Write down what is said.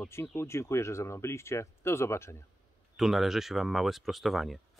Odcinku. Dziękuję, że ze mną byliście. Do zobaczenia. Tu należy się Wam małe sprostowanie.